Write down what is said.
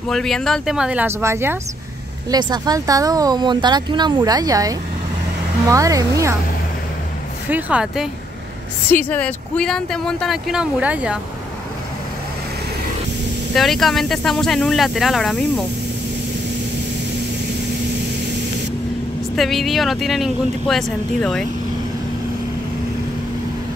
Volviendo al tema de las vallas, les ha faltado montar aquí una muralla, ¿eh? Madre mía. Fíjate. Si se descuidan te montan aquí una muralla. Teóricamente estamos en un lateral ahora mismo. Este vídeo no tiene ningún tipo de sentido, ¿eh?